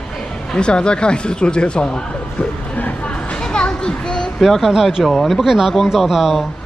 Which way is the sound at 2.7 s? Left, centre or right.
Left.